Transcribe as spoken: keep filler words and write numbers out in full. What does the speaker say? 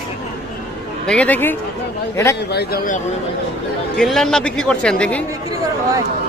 দেখি দেখি, এটা কিনলেন না বিক্রি করছেন? দেখি।